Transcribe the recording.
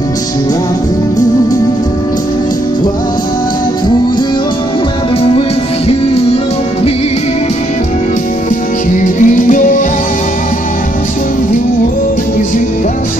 Around the moon. What would it all matter if you love me? Here in your arms when the world is it.